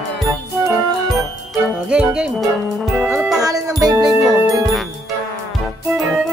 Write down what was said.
Oh, game, game. Ano pangalan ng Beyblade mo, Delphine?